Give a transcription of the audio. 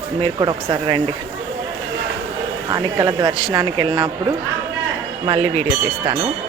మీరు కూడా ఒకసారి రండి. ఆనికల దర్శనానికి వెళ్ళినప్పుడు మళ్ళీ వీడియో తీస్తాను.